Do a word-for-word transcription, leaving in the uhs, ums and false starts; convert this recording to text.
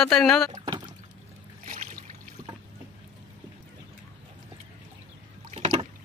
তাড়াতাড়ি নাও।